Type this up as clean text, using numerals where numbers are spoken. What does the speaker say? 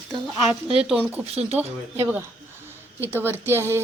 तर आतमध्ये तोंड खुपसून तो, हे बघा, इथं वरती आहे.